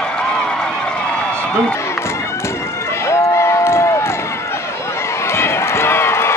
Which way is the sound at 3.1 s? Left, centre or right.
Left.